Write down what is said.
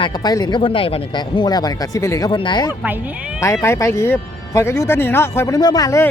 ก็ไปเล่นกับเพิ่นได้บัดนี้ก็ฮู้แล้วบัดนี้ก็สิไปเล่นกับเพิ่นได้ ไปนี่ ไปไปไปดีข่อยก็อยู่แต่นี่เนาะข่อยบ่ได้เมื่อบ้านเลย.